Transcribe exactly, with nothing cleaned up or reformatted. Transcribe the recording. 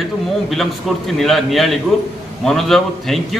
ଯେହେତୁ ମୁଁ ବିଲଙ୍ଗସ୍ କରୁଛି ନୀଳା ନିଆଳିକୁ, ମନୋଜ ବାବୁ, thank you.